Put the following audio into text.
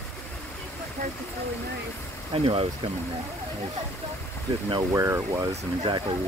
Park is really nice. I knew I was coming here. I just didn't know where it was and exactly.